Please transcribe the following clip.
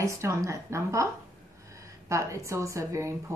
Based on that number, but it's also very important.